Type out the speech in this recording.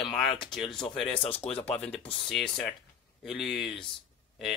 Market, eles oferecem as coisas pra vender pra você, certo? Eles.